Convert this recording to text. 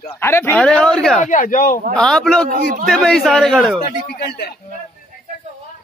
अरे और क्या, जाओ आप लोग इतने में ही सारे खड़े हो। डिफिकल्ट है।